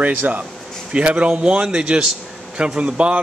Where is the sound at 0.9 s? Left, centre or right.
Right.